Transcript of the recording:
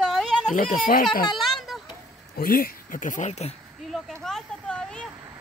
Y lo que falta. Oye, lo que falta. Y lo que falta todavía.